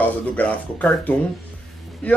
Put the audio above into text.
Causa do gráfico cartoon. E